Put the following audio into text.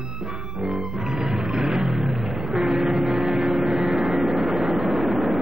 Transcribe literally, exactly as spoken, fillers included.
(no speech)